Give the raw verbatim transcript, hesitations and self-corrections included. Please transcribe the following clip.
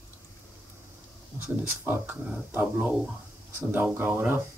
O să desfac tablou, o să dau gaură.